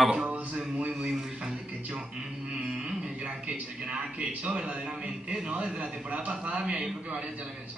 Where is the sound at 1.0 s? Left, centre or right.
Centre.